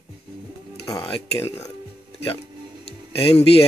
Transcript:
I can, yeah, MB.